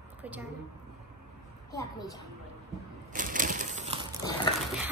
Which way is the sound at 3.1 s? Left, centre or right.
Right.